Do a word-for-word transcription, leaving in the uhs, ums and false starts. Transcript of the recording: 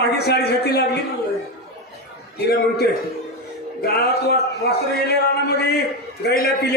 मागे साडेसाती लागली म्हणलं. तिला म्हणतोय, गावात वासर गेले रानामध्ये, गाईला पिले.